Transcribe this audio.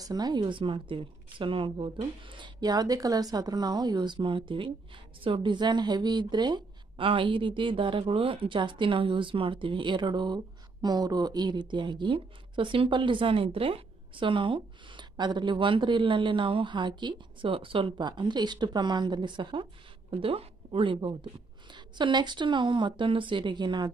Use ಮಾಡ್ತೀವಿ. So ನೋಡ್ಬೋದು, ಯಾವುದೇ ಕಲರ್ಸ್ ಆದರೂ ನಾವು ಯೂಸ್ ಮಾಡ್ತೀವಿ. So design heavy ಇದ್ದರೆ ಈ ರೀತಿ ದಾರಗಳು ಜಾಸ್ತಿ ನಾವು ಯೂಸ್ ಮಾಡ್ತೀವಿ, 2 3 ಈ ರೀತಿಯಾಗಿ. So simple design ಇದ್ದರೆ ಸೊ ನಾವು ಅದರಲ್ಲಿ ಒಂದು ರೀಲ್ನಲ್ಲಿ ನಾವು ಹಾಕಿ ಸೊ ಸ್ವಲ್ಪ ಅಂದರೆ ಇಷ್ಟು ಪ್ರಮಾಣದಲ್ಲಿ ಸಹ ಅದು ಉಳಿಬಹುದು. ಸೊ ನೆಕ್ಸ್ಟ್ ನಾವು ಮತ್ತೊಂದು ಸೀರೆಗೆ.